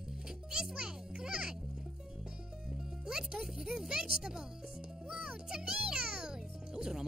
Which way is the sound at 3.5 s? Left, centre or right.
Centre.